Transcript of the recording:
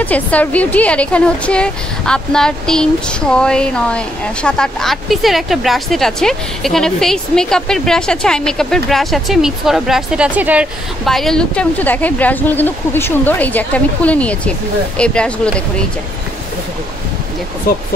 আছে সার বিউটি। আর এখানে হচ্ছে আপনার 3, 6, 9, 7, 8, 8 পিসের একটা ব্রাশ সেট আছে। এখানে ফেস মেকআপের ব্রাশ আছে, আই মেকআপের ব্রাশ আছে, মিক্স করা ব্রাশ সেট আছে। এটার বাইরের লুকটা আমি একটু দেখাই। ব্রাশগুলো কিন্তু খুবই সুন্দর। এই যে একটা আমি খুলে নিয়েছি, এই ব্রাশগুলো দেখুন, এই যে দেখুন।